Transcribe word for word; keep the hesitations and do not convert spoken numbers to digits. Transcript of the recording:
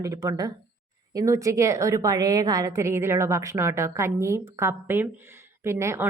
ഇരിപ്പുണ്ട്. ഇന്ന് ഉച്ചയ്ക്ക് ഒരു പഴയ കാലത്തെ രീതിയിലുള്ള ഭക്ഷണം കേട്ടോ. കഞ്ഞിയും കപ്പയും പിന്നെ.